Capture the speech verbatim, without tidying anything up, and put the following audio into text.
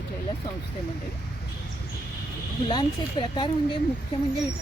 घेतलेल्या संस्थेमध्ये फुलांचे प्रकार म्हणजे मुख्य म्हणजे.